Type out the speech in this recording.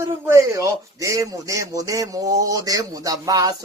거예요. 네모 네모 네모 네모난 마술.